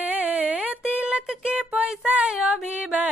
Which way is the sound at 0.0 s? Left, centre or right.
Right.